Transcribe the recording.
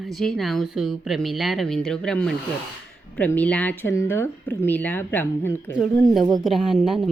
माझे नाव सौ प्रमिला रवींद्र ब्राह्मणकर. प्रमिला छंद, प्रमिला ब्राह्मणकर. जोडून नवग्रहांना.